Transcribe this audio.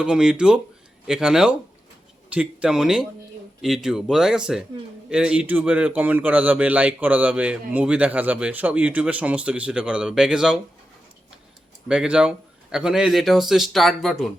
যেরকম ইউটিউব, এখানেও ঠিক তেমনই ইউটিউব। বোঝা গেছে? এর ইউটিউবের কমেন্ট করা যাবে, লাইক করা যাবে, মুভি দেখা যাবে, সব ইউটিউবের সমস্ত কিছুটা করা যাবে। ব্যাগে যাও, ব্যাগে যাও। এখন এই যে এটা হচ্ছে স্টার্ট বাটন।